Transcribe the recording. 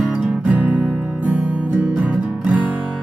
(no speech)